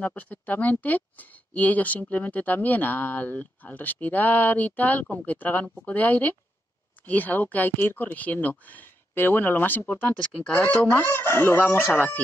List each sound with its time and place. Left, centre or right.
0.0 s speech: centre